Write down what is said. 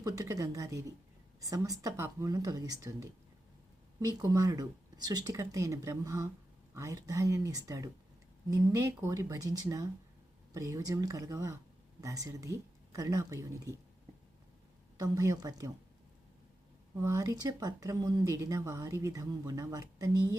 పుత్రిక గంగాదేవి సమస్త పాపములను తొలగిస్తుంది. మీ కుమారుడు సృష్టికర్త అయిన బ్రహ్మ ఆయుర్దాయాన్ని ఇస్తాడు. నిన్నే కోరి భజించిన ప్రయోజనములు కలగవా? దాశరథి కరుణాపయోనిధి. 90వ పద్యం. వారిచ పత్రముందిడిన వారి విధంబున వర్తనీయ.